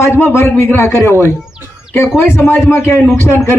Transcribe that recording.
સમાજમાં વર્ગ વિગ્રહ કર્યો હોય કે કોઈ સમાજમાં ક્યાંય નુકસાન કર્યું.